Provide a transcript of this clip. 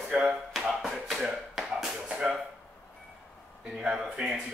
Scuff, hot tip step, hop heel scuff. Then you have a fancy